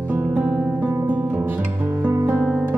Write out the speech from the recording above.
(no speech)